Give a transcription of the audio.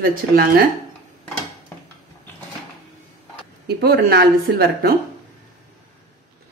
வச்சிடலாங்க. இப்போ ஒரு 4 விசில் வரட்டும்.